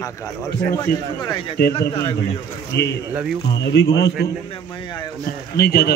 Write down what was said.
थोड़ा तेरे तरफ नहीं थोड़ा ये। Love you. हाँ, अभी घुमाओ उसको। नहीं ज़्यादा।